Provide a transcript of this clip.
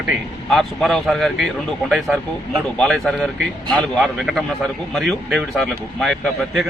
1 are Subbarao sir గారికి, 2 కొండయ్య సార్కు, 3 Balayya sir గారికి, 4 are Venkataramana సార్కు మరియు డేవిడ్ సార్లకు మా యొక్క ప్రత్యేక.